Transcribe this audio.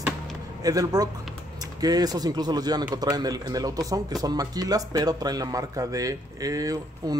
Edelbrock, que esos incluso los llegan a encontrar en el AutoZone, que son maquilas, pero traen la marca de un